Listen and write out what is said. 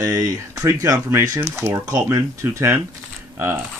A trade confirmation for Coltman 210.